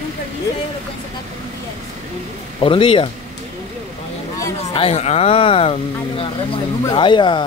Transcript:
Un permiso ellos lo pueden sacar por un día. ¿Por un día? Ay, ah, vaya.